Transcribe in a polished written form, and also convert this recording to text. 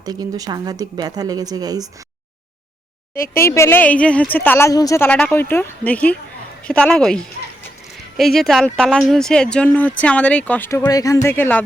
কিন্তু সাংঘাতিক ব্যথা লেগেছে গাইস। দেখতেই পেলে এই যে হচ্ছে তালা ঝুলছে, তালাটা কই একটু দেখি, সে তালা কই? এই যে তালা ঝুলছে, এর জন্য হচ্ছে আমাদের এই কষ্ট করে এখান থেকে লাভ।